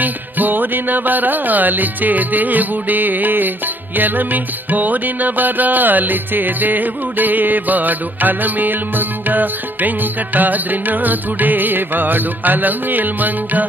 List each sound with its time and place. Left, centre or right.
0.0 s music: right